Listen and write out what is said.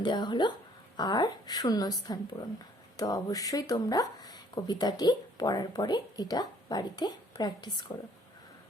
দেওয়া হলো আর শূন্যস্থান পূরণ। তো অবশ্যই তোমরা কবিতাটি পড়ার পরে এটা বাড়িতে প্র্যাকটিস করো।